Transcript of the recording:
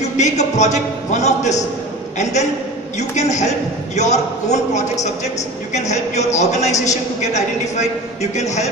You take a project, one of this, and then you can help your own project subjects, you can help your organization to get identified, you can help.